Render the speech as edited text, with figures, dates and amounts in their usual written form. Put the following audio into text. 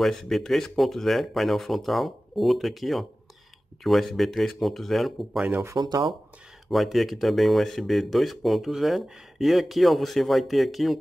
USB 3.0, painel frontal, outro aqui, ó, de USB 3.0 para o painel frontal. Vai ter aqui também um USB 2.0 e aqui, ó, você vai ter aqui um